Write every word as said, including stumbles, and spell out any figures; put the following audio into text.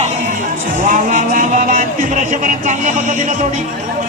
वा वा वा वा वा, अंतिम रेषेपर्यंत चांगल्या पद्धतीने जोडी.